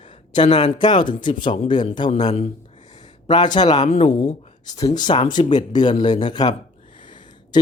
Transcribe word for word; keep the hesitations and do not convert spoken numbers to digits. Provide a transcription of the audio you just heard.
จะนาน เก้าถึงสิบสอง เดือนเท่านั้น ปลาฉลามหนูถึง สามสิบเอ็ด เดือนเลยนะครับ